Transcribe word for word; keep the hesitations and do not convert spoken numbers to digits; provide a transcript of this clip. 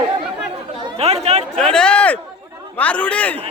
चढ चढ. चढ ए! मार उडी.